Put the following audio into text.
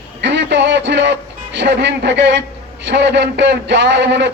গৃহীত হয়েছিল, সেদিন থেকেই ষড়যন্ত্রের জাল মনে।